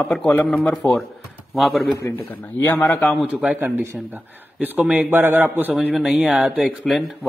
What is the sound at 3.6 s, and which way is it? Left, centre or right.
Speech, right.